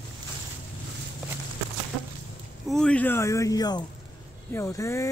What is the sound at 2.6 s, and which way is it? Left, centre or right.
Speech, centre.